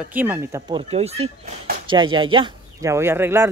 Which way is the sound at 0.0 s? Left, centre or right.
Centre.